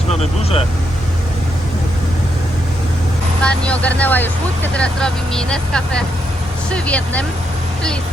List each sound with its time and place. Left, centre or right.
0.1 s speech: left
3.4 s speech: centre